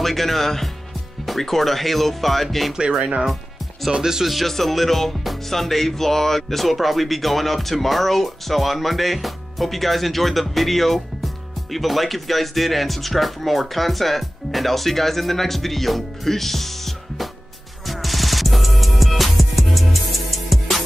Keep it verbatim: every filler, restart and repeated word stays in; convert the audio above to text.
Probably gonna record a Halo five gameplay right now. So this was just a little Sunday vlog. This will probably be going up tomorrow, so on Monday. Hope you guys enjoyed the video. Leave a like if you guys did and subscribe for more content. And I'll see you guys in the next video. Peace.